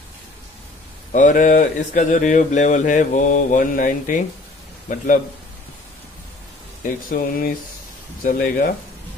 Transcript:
और इसका जो रिवर्ब लेवल है वो 119, मतलब 119 चलेगा।